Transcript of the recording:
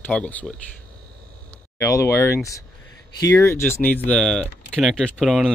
Toggle switch. All the wiring's here, it just needs the connectors put on and